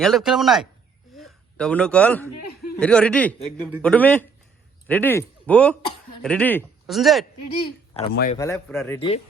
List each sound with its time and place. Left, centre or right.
0.0 s speech: centre
1.1 s a sound: centre
2.7 s speech: centre
8.1 s speech: left
8.4 s speech: centre